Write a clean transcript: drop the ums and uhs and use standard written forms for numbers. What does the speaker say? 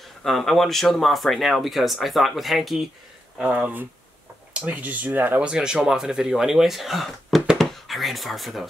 I wanted to show them off right now because I thought with Hankey, we could just do that. I wasn't going to show them off in a video anyways. I ran far for those.